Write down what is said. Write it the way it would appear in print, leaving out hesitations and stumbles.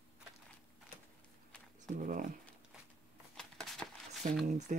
Some little seams.